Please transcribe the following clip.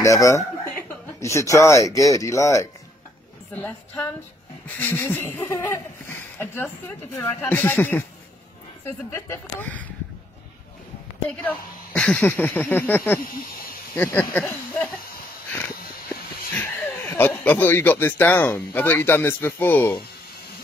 Never? You should try it. Good, you like. It's the left hand. Adjust it if you're right-handed like me. So it's a bit difficult. Take it off. I thought you got this down. I thought you'd done this before.